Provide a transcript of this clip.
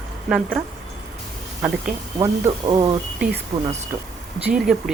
ನಂತರ ಅದಕ್ಕೆ 1 ಟೀ ಸ್ಪೂನಷ್ಟು ಜೀರಿಗೆ ಪುಡಿ.